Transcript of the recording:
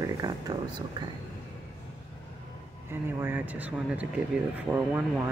Already got those, okay. Anyway, I just wanted to give you the 411.